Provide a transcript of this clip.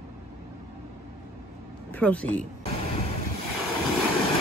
Proceed.